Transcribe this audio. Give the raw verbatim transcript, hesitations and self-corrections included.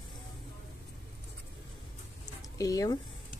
И.